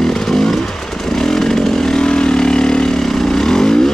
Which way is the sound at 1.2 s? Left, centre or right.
Centre.